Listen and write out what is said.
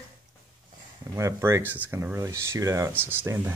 And when it breaks, it's going to really shoot out, so stand back.